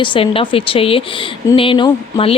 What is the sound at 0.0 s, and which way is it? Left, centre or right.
Speech, left.